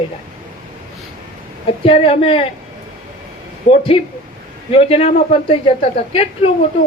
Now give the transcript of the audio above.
અત્યારે અમે ગોઠી યોજનામાં પણ થઈ જતા હતા, કેટલું મોટું.